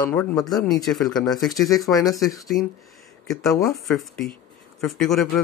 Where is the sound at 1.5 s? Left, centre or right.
Centre.